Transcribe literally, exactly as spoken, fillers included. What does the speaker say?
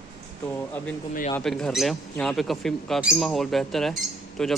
तो अब इनको मैं यहाँ पे घर ले आऊँ, यहाँ पे काफ़ी काफ़ी माहौल बेहतर है। तो जब।